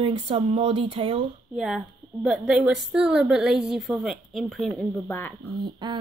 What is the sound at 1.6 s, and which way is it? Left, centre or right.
A woman's voice, centre.